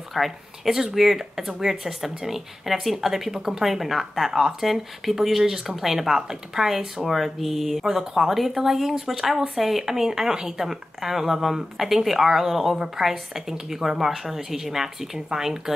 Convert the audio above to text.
Card. It's just weird. It's a weird system to me. And I've seen other people complain, but not that often. People usually just complain about like the price or the quality of the leggings, which I will say, I mean, I don't hate them. I don't love them. I think they are a little overpriced. I think if you go to Marshalls or TJMaxx, you can find good